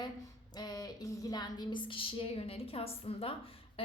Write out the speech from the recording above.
İlgilendiğimiz kişiye yönelik aslında.